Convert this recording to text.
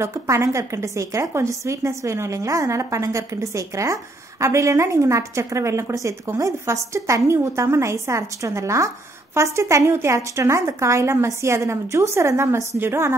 அளவுக்கு பனங்கற்கண்டு சேர்க்குறேன். கொஞ்சம் ஸ்வீட்னஸ் வேணும் இல்லைங்களா, அதனால் பனங்கற்கண்டு சேர்க்குறேன். அப்படி இல்லைன்னா நீங்கள் நாட்டு சக்கரை வெல்லம் கூட சேர்த்துக்கோங்க. இது ஃபஸ்ட்டு தண்ணி ஊற்றாமல் நைஸாக அரைச்சிட்டு வந்துடலாம். ஃபஸ்ட்டு தண்ணி ஊற்றி அரைச்சிட்டோன்னா இந்த காயெல்லாம் மசியாது. நம்ம ஜூஸர் இருந்தால் மசிஞ்சிடும். ஆனால்